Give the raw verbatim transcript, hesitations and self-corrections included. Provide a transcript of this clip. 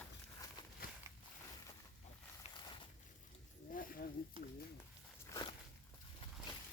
Yeah,